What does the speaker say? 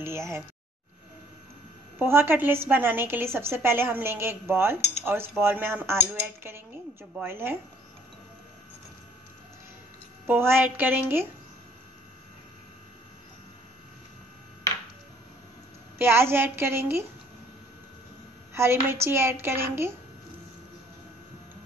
लिया है। पोहा कटलेट्स बनाने के लिए सबसे पहले हम लेंगे एक बॉल और उस बॉल में हम आलू ऐड करेंगे जो बॉयल है, पोहा ऐड करेंगे, प्याज ऐड करेंगे, हरी मिर्ची ऐड करेंगे।